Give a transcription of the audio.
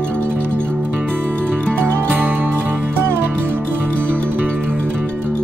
(no speech)